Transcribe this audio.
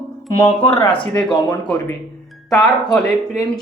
মকর রাশিতে গমন করবে। তার ফলে প্রেম।